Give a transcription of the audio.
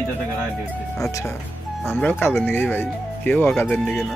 আচ্ছা, আমরাও কাজের নিকেই ভাই, কেউ অকাজের নিকে না।